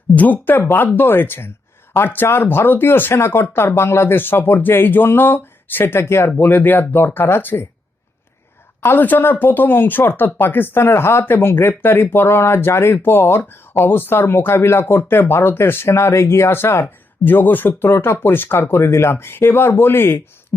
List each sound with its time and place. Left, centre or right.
0.2 s speech: left
6.3 s speech: left
8.8 s speech: left
20.5 s a sound: left